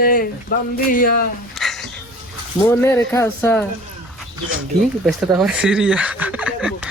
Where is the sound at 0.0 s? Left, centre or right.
Left.